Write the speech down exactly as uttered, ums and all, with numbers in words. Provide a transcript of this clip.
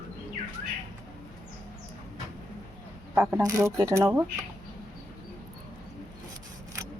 পাখনাগুলো কেটে নেবো।